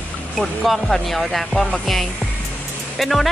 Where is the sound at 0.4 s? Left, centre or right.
Centre.